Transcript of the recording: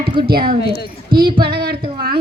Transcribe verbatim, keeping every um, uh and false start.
ஆட்டுக்குட்டி ஆகுது. டீ பலகாரத்துக்கு வாங்க.